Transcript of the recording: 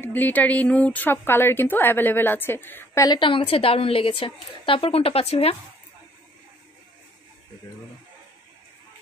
Glittery, nude সব colour কিন্তু available আছে। প্যালেটটা আমার কাছে দারুণ লেগেছে। তারপর কোনটা পাচ্ছি ভাইয়া?